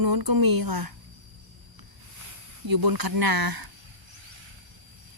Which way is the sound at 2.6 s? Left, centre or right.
Right.